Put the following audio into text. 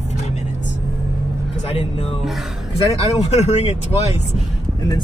3 minutes because I didn't know, because I didn't want to ring it twice and then.